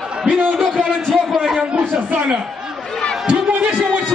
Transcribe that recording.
Mimi naondoka, wananchi wako wananiangusha sana. Tumuonyeshe.